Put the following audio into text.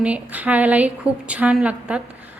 खायलाही खूप छान लागतात.